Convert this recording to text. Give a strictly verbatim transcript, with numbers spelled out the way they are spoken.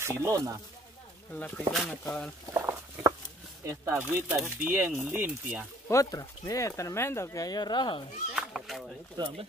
Pilona. La pilona, cabal. Esta agüita es bien limpia. Otro, mire, tremendo que cayó rojo. Ahí está, ¿ves?